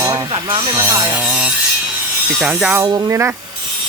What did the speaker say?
พี่สันมาไม่มาถ่ายอ่ะ พี่สารจะเอาวงนี้นะ